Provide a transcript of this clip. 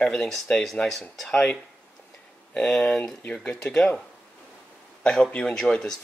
Everything stays nice and tight, and you're good to go. I hope you enjoyed this